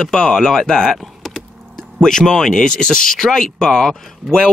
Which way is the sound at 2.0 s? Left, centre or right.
Centre.